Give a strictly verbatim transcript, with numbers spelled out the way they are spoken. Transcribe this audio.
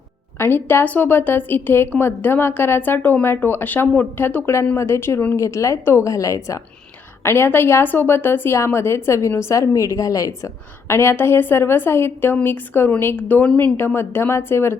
आणि त्यासोबतच इथे एक मध्यम आकाराचा टोमॅटो अशा मोठ्या तुकड्यांमध्ये चिरून घेतलाय, तो घालायचा. आणि आता यासोबतच यामध्ये चवीनुसार मीठ घालायचं. आणि आता हे सर्व साहित्य मिक्स करून एक दोन मिनटं मध्यम आचेवरती.